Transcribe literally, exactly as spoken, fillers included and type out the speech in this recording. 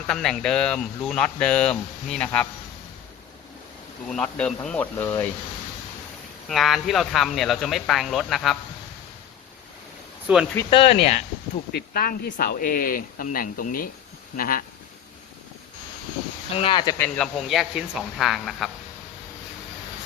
ตำแหน่งเดิม รูน็อตเดิมนี่นะครับ รูน็อตเดิมทั้งหมดเลย งานที่เราทำเนี่ยเราจะไม่แปลงรถนะครับ ส่วน tweeter เนี่ยถูกติดตั้งที่เสา A ตำแหน่งตรงนี้นะฮะ ข้างหน้าจะเป็นลำโพงแยกชิ้นสองทางนะครับ